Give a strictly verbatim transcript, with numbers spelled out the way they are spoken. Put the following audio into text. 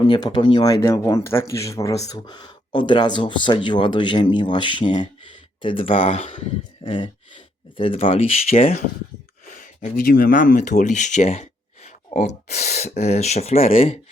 Nie popełniła jeden błąd taki, że po prostu od razu wsadziła do ziemi właśnie te dwa, te dwa liście. Jak widzimy, mamy tu liście od szeflery.